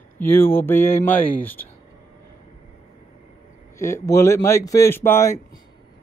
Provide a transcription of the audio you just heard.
You will be amazed. Will it make fish bite?